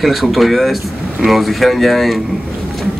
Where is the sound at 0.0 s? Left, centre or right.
Centre.